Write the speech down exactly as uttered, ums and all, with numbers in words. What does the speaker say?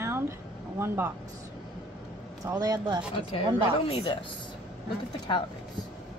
One box. That's all they had left. one Okay, riddle box. Me this. Look at the calories.